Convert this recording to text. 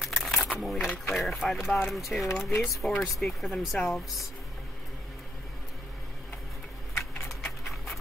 I'm only going to clarify the bottom two. These four speak for themselves.